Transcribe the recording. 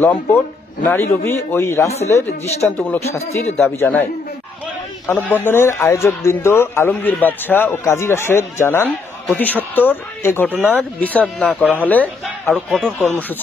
লম্পট নারীলোভী ওই রাসেলের দৃষ্টান্তমূলক শাস্তির দাবি জানায়। মানববন্ধনের আয়োজকবৃন্দ আলমগীর বাদশাহ ও কাজী রাশেদ জানান, অতি সত্বর এ ঘটনার বিচার না করা হলে আরো কঠোর কর্মসূচি।